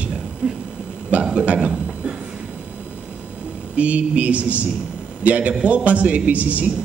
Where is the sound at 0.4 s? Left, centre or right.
Right.